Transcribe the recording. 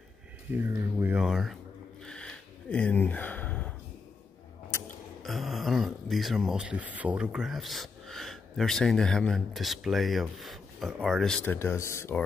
Here we are in, I don't know, these are mostly photographs. They're saying they're having a display of an artist that does, or